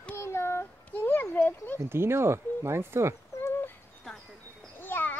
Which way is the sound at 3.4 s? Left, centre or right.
Left.